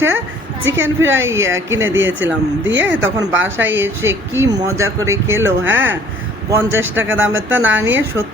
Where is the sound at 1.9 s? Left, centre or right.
Right.